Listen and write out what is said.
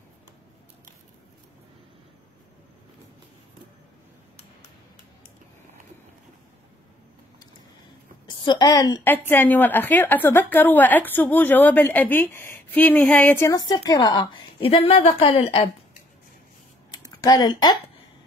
السؤال الثاني والأخير: أتذكر وأكتب جواب الأب في نهاية نص القراءة. إذا ماذا قال الأب؟ قال الأب: